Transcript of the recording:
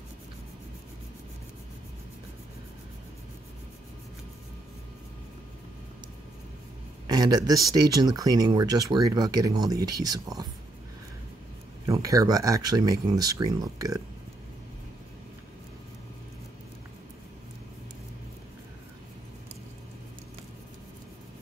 And at this stage in the cleaning, we're just worried about getting all the adhesive off. We don't care about actually making the screen look good.